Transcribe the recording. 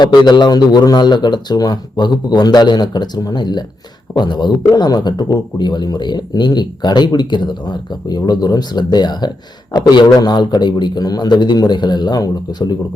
அப்போ இதெல்லாம் வந்து ஒரு நாளில் கிடச்சிருமா, வகுப்புக்கு வந்தாலே எனக்கு கிடச்சிருமானா இல்லை. அப்போ அந்த வகுப்பில் நாம் கற்றுக்கொள்ளக்கூடிய வழிமுறையை நீங்கள் கடைபிடிக்கிறதுல தான் இருக்குது. அப்போ எவ்வளோ தூரம் ஸ்ரத்தையாக, அப்போ எவ்வளோ நாள் கடைபிடிக்கணும், அந்த விதிமுறைகள் எல்லாம் உங்களுக்கு சொல்லிக் கொடுக்க.